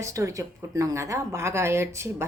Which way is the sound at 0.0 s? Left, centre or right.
Right.